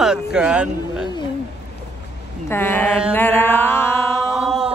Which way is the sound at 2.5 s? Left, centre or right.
Centre.